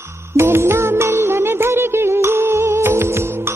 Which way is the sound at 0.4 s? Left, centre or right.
Right.